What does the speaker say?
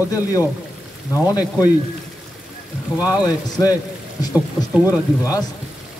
Podelio na one koji hvale sve što uradi vlast.